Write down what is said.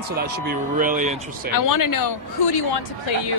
So that should be really interesting. I want to know, who do you want to play you?